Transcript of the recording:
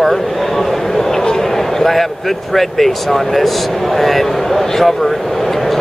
But I have a good thread base on this and cover.